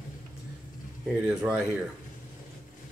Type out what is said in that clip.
Here it is right here.